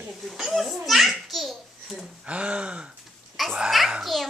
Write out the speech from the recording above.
A stocking.